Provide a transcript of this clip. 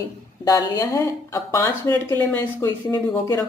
डाल लिया है। अब 5 मिनट के लिए मैं इसको इसी में भिगो के रखूँ।